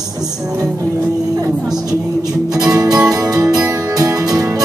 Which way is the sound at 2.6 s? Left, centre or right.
Right.